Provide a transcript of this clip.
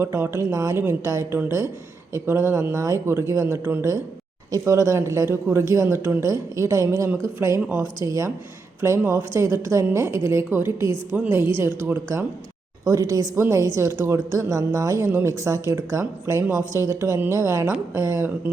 ഇപ്പോൾ total 4 minute ആയിട്ടുണ്ട്. ഇപ്പോൾ അത് നന്നായി കുറുകി വന്നിട്ടുണ്ട്. ഇപ്പോൾ അത് കണ്ടില്ല, ഒരു കുറുകി വന്നിട്ടുണ്ട്. ഈ ടൈമിൽ നമുക്ക് ഫ്ലെയിം ഓഫ് ചെയ്യാം. ഫ്ലെയിം ഓഫ് ചെയ്തിട്ട് തന്നെ ഇതിലേക്ക് 1 ടീസ്പൂൺ നെയ്യ് ചേർത്ത് കൊടുക്കാം. 1 ടീസ്പൂൺ നെയ്യ് ചേർത്ത് കൊടുത്ത് നന്നായി ഒന്ന് മിക്സാക്കി എടുക്കാം. ഫ്ലെയിം ഓഫ് ചെയ്തിട്ട് തന്നെ വേണം.